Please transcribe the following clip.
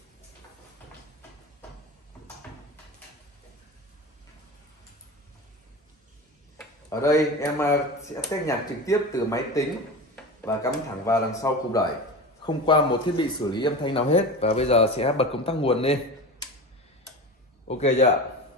Ở đây em sẽ test nhạc trực tiếp từ máy tính và cắm thẳng vào đằng sau cục đẩy, không qua một thiết bị xử lý âm thanh nào hết. Và bây giờ sẽ bật công tắc nguồn lên. Ok chưa ạ?